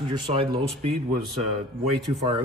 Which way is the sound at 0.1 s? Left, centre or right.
Right.